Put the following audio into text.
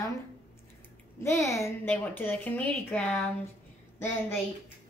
Then they went to the community grounds. Then they